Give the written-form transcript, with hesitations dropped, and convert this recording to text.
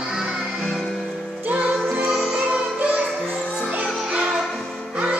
Don't.